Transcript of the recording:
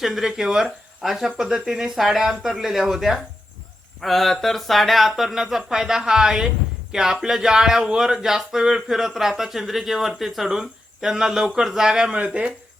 चंद्रिकेवर अशा पद्धतीने साड्या अंतरलेल्या होत्या. तर साड्या अंतरण्याचा फायदा हा आहे की आपल्या ज्या आळ्या वर जास्त वेळ फिरत राहतात चंद्रिकेवरती चढून, त्यांना लवकर जागा मिळते.